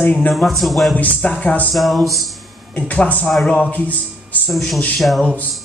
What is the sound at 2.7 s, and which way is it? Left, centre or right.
Speech, left.